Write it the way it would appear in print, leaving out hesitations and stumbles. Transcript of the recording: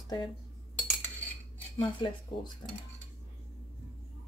Usted más les guste.